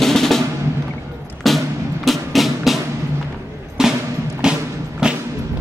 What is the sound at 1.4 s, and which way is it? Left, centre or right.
Music, centre.